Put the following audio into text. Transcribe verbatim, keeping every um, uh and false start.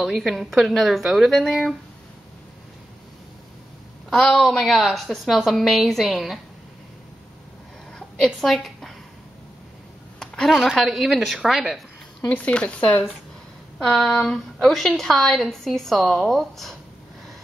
You can put another votive in there. Oh my gosh, this smells amazing. It's like, I don't know how to even describe it. Let me see if it says, um, ocean tide and sea salt.